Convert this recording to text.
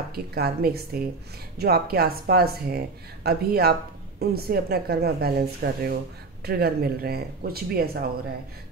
आपके कार्मिक्स थे, जो आपके आसपास हैं, अभी आप उनसे अपना कर्मा बैलेंस कर रहे हो, ट्रिगर मिल रहे हैं, कुछ भी ऐसा हो रहा है।